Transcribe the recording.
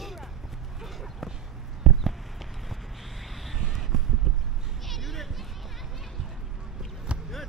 Shoot it. Good.